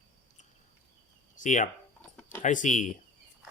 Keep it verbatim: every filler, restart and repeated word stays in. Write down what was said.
เสียบ Type C.